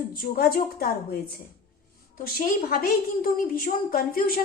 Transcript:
যোগাযোগ তার হয়েছে। তো সেইভাবেই কিন্তু উনি ভীষণ কনফিউশন।